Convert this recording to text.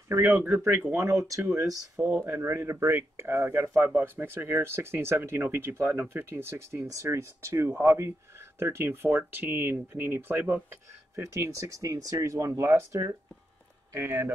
Here we go. Group break 102 is full and ready to break. Got a 5-box mixer here. 16-17 O-Pee-Chee Platinum, 15-16 Series 2 Hobby, 13-14 Panini Playbook, 15-16 Series 1 Blaster, and a